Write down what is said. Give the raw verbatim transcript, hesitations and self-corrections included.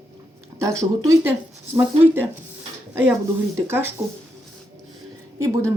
Так що готуйте, смакуйте, а я буду гріти кашку і будемо.